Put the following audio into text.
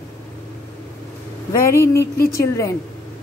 Very neatly, children.